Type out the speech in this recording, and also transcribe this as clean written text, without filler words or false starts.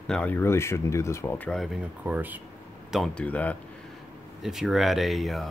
Now, you really shouldn't do this while driving, of course. Don't do that. If you're at a